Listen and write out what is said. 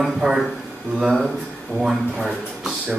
One part love, one part